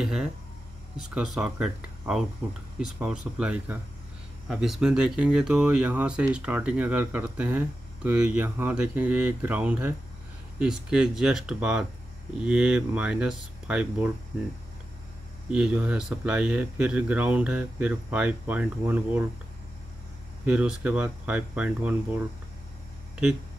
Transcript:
है इसका socket output इस पावर सप्लाई का। अब इसमें देखेंगे तो यहाँ से स्टार्टिंग अगर करते हैं तो यहाँ देखेंगे एक ग्राउंड है, इसके जस्ट बाद ये -5 वोल्ट ये जो है सप्लाई है, फिर ग्राउंड है, फिर 5.1 वोल्ट, फिर उसके बाद 5.1 वोल्ट, ठीक।